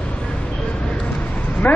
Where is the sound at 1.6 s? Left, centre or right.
Left.